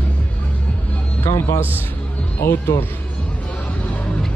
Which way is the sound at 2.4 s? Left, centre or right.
Left.